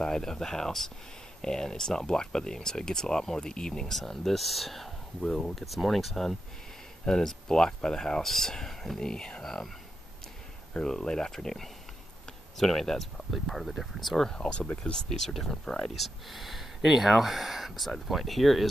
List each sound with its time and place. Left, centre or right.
0.0 s speech: centre
7.1 s speech: centre
9.1 s speech: centre
10.8 s speech: centre
14.3 s speech: left
14.8 s speech: centre